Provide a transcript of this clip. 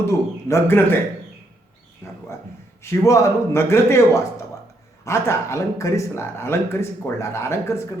ನಗ್ನತೆ ಅಲ್ವಾ? ಶಿವ ಅನ್ನೋದು ನಗ್ನತೆ ವಾಸ್ತವ. ಆತ ಅಲಂಕರಿಸಲಾರ, ಅಲಂಕರಿಸಿಕೊಳ್ಳಾರ, ಅಲಂಕರಿಸ್ಕೊಂಡು.